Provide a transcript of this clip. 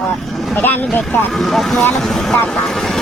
এটা আমি দেখতে আসি, এটা।